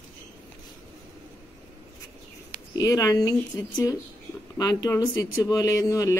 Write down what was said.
ഈ running stitch മറ്റുള്ള stitch പോലെയൊന്നുമല്ല.